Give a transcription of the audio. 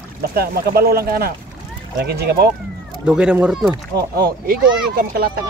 Basta makabalo lang ka ana. Kanang 15 ka buok. Dugay na murot no. Oh, igo ang ka makalatag.